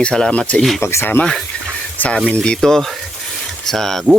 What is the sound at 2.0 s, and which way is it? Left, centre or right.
Speech, left.